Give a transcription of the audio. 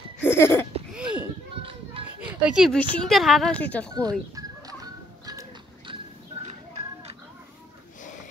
Чи бичлэгэн дээр хараал хийж болохгүй.